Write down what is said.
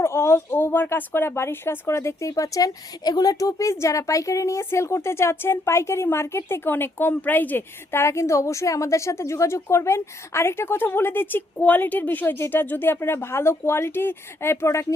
All over কাজ করা, বারিশ কাজ করা দেখতেই পাচ্ছেন। এগুলো টু পিস যারা পাইকারি নিয়ে সেল করতে চাচ্ছেন পাইকারি মার্কেট থেকে অনেক কম প্রাইজে, তারা কিন্তু অবশ্যই আমাদের সাথে যোগাযোগ করবেন। আরেকটা কথা বলে দিচ্ছি কোয়ালিটির বিষয়, যেটা যদি আপনারা ভালো কোয়ালিটি প্রোডাক্ট।